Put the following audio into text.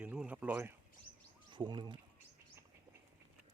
อยู่นู่นครับลอย ฝูงหนึ่ง